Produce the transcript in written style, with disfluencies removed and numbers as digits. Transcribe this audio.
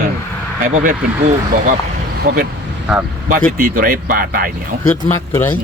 ให้พ่อเพชรเป็นผู้บอกว่าพ่อเพชร ครับ ว่าสิตีตัวไหนปลาตายเหนียว คือมักตัวไหน